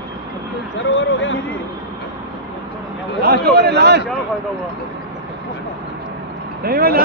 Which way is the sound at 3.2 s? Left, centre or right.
Right.